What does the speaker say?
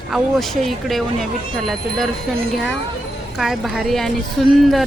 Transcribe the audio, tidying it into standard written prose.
अवश्य इकडे येऊन या विठ्ठलाचं दर्शन घ्या. काय भारी आणि सुंदर.